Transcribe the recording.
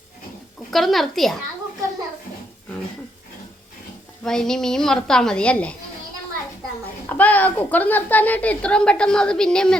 Cooker നിർത്തിയാ? ഞാൻ cooker നിർത്തി. അപ്പം ഇനി മീൻ വറുത്താൽ മതിയല്ലേ? മീനും വറുത്താൽ മതി. അപ്പോൾ കുക്കർ നിർത്താനായിട്ട് ഇത്രയും പെട്ടെന്ന് അത് പിന്നെയും.